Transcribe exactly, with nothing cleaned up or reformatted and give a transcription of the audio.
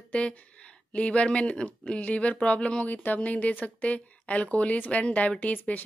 Liver में liver problem होगी तब नहीं दे सकते, alcoholism and diabetes patient.